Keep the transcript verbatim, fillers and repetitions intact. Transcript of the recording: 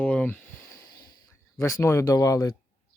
Весною давали.